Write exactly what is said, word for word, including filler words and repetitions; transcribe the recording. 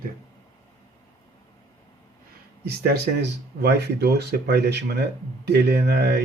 İsterseniz Wi-Fi dosya paylaşımını D L N.